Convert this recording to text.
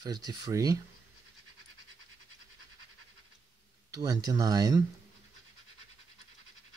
33, 29.